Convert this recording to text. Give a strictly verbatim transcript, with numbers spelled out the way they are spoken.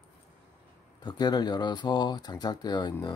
덮개를 열어서 장착되어 있는.